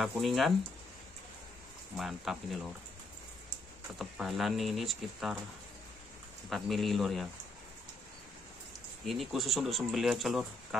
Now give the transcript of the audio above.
Kuningan. Mantap ini lur. Ketebalan ini sekitar 4 mili lur ya. Ini khusus untuk sembelih aja lur.